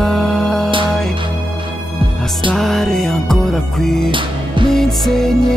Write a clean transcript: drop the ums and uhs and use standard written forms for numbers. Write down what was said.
A stare ancora qui mi insegnerai.